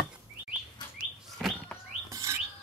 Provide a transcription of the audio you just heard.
(no speech)